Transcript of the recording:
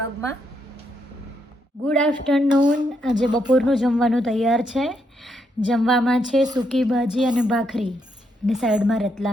બ્લોગમાં. Good afternoon. આજે બપોરનું જમવાનું તૈયાર છે. જમવામાં છે સૂકી ભાજી અને ભાખરી અને સાઈડમાં રતલામી.